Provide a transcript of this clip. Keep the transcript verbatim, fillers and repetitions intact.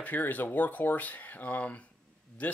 Up here is a workhorse. Um, this